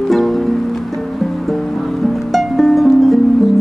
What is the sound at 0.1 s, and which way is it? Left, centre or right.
Music, centre.